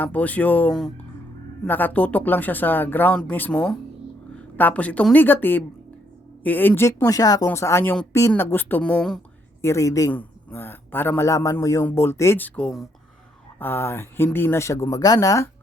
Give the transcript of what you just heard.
Tapos yung nakatutok lang siya sa ground mismo. Tapos itong negative, i-inject mo siya kung saan yung pin na gusto mong i-reading. Para malaman mo yung voltage kung hindi na siya gumagana.